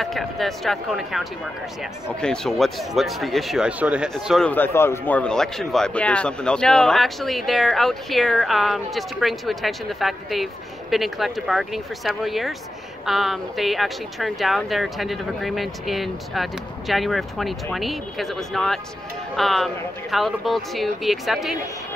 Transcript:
The Strathcona County workers, yes. Okay, so what's the issue? I thought it was more of an election vibe, but there's something else going on? No, actually, they're out here just to bring to attention the fact that they've been in collective bargaining for several years. They actually turned down their tentative agreement in January of 2020 because it was not palatable to be accepting.